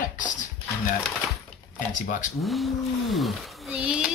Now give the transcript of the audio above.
Next in that fancy box. Ooh. These.